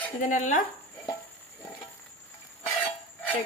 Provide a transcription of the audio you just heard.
ಇದನ್ನೆಲ್ಲ.